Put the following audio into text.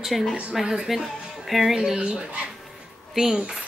And my husband apparently thinks